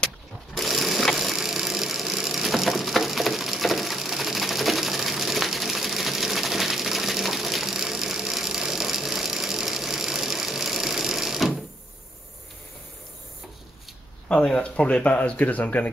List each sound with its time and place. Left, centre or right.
0.6 s sewing machine: centre
14.3 s speech: centre